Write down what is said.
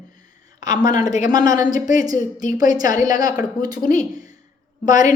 అమ్మ నన్ను దిగమన్నానని చెప్పి దిగిపోయి చారీలాగా అక్కడ కూర్చుకుని భార్య.